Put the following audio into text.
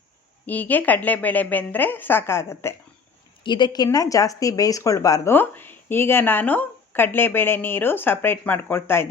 ಹೀಗೆ ಕಡಲೆಬೇಳೆ ಬೆಂದರೆ ಸಾಕಾಗುತ್ತೆ. ಇದಕ್ಕಿಂತ ಜಾಸ್ತಿ ಬೇಯಿಸ್ಕೊಳ್ಬಾರ್ದು. ಈಗ ನಾನು ಕಡಲೆಬೇಳೆ ನೀರು ಸಪ್ರೇಟ್ ಮಾಡ್ಕೊಳ್ತಾ ಇದ್ದೀನಿ.